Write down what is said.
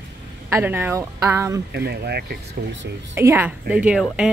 I don't know. And they lack exclusives. Yeah, they do.